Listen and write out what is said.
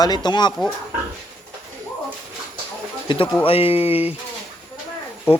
Bali, ito nga po. Ito po ay.